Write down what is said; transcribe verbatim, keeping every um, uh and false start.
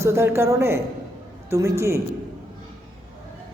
অসুস্থতার কারণে তুমি কি?